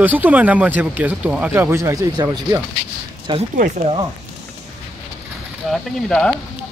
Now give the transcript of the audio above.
속도만 한번 재볼게요. 속도. 아까 보이지 말죠? 이렇게 잡아주고요. 자, 속도가 있어요. 자, 당깁니다.